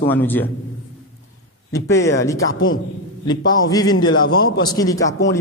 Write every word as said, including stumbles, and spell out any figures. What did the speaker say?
Comment nous dire? Il perd, il capon, il pas envie de venir de l'avant parce qu'il est capon.